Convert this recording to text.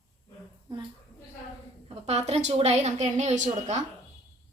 അപ്പോൾ പാത്രം ചൂടായി, നമുക്ക് എണ്ണ ഒഴിച്ചു കൊടുക്കാം.